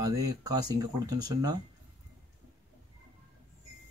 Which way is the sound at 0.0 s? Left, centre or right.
Centre.